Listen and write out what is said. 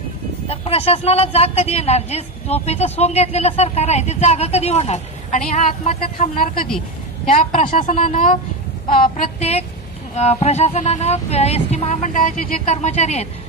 तर प्रशासनाला जाग कधी येणार? जे झोपेचं सोंग घेतलेलं सरकार आहे ते जागा कधी होणार आणि ह्या आत्महत्या थांबणार कधी? या प्रशासनानं प्रत्येक प्रशासनानं ST महामंडळाचे जे कर्मचारी आहेत.